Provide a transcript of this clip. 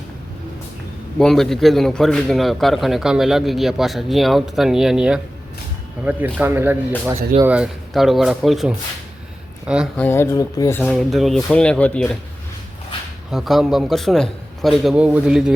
બોમ્બેથી કીધું ફરી લીધું ને હવે કારખાને કામે લાગી ગયા પાછા. જ્યાં આવતા હતા ને ત્યાં ત્યાં હવે અત્યારે કામે લાગી ગયા પાછા. જો હવે તાળું વાળા ખોલશું. હા, અહીંયા હાઇડ્રોલિક પ્રેશર દરવાજો ખોલી નાખ્યો અત્યારે. હા, કામ બામ કરશું ને. ફરી તો બહુ બધું લીધું.